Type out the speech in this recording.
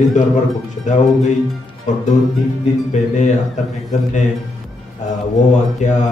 तौर पर गुमशुदा हो गई और 2-3 दिन पहले अख्तर मेंगल ने वो वाक़या।